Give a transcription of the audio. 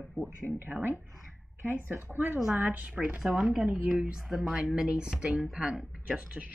Fortune telling. Okay, so it's quite a large spread, so I'm going to use the MyMini Steampunk just to